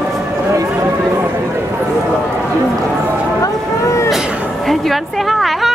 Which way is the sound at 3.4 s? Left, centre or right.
Left.